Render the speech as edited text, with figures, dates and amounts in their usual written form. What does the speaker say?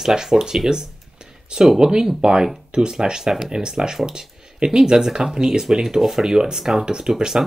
Slash 40 is. So what do we mean by 2/7 N/40? It means that the company is willing to offer you a discount of 2%.